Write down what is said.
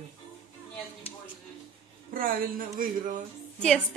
Нет, не пользуюсь. Правильно, выиграла. Тесто.